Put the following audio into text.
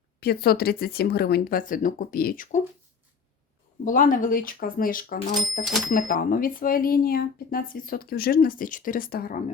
537 гривень 21 копієчку. Була невеличка знижка на ось таку сметану від "Своя лінія", 15% жирності, 400 грамів.